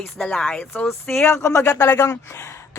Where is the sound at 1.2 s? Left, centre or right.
Left.